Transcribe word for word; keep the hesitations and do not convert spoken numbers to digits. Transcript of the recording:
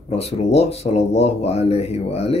Rasulullah Shallallahu Alaihi.